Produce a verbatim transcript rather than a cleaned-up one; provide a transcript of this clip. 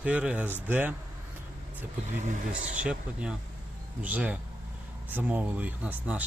S D. Це подвійний диск зчеплення. Вже замовили їх нас наші.